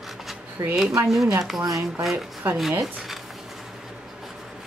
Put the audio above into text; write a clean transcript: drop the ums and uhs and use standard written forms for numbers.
Create my new neckline by cutting it.